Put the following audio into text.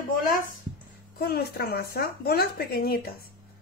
Bolas con nuestra masa, bolas pequeñitas.